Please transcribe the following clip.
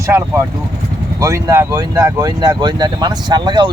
నిమిషాల పాటు గోవిందా గోవిందా గోవిందా గోవిందా అంటే మనసు చల్లగా.